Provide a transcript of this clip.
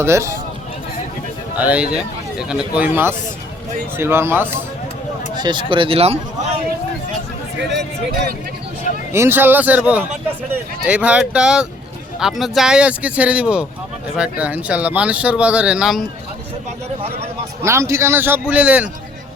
আর এই যে এখানে কই মাছ, সিলভার মাছ শেষ করে দিলাম। ইনশাল্লাহ ছেড়বো এই ভাইটা, আপনার যাই আজকে ছেড়ে দিব এই ভাইটা ইনশাল্লাহ। মানেশ্বর বাজারে নাম ঠিকানা সব বলে দেন।